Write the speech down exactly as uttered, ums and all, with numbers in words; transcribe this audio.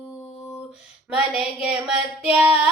ಮನೆಗೆ ಮತ್ಯಾ.